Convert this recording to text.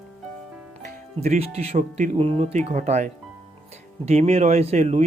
দৃষ্টিশক্তির উন্নতি ঘটায়। ডিমে রয়েছে।